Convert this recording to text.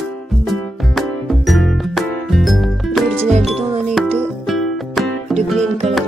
ഒരു ഒറിജിനാലിറ്റി തോന്നാനായിട്ട് ഒരു green colour.